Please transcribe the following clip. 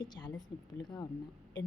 చాలా సింపుల్గా ఉన్నా.